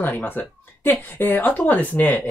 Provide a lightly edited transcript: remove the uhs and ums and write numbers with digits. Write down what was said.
なります。で、あとはですね、